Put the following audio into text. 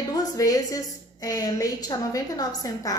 Duas vezes leite a 99 centavos.